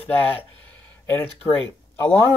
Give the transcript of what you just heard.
That, and it's great. Along